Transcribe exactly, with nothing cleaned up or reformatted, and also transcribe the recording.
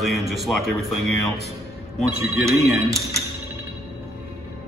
In just like everything else. Once you get in,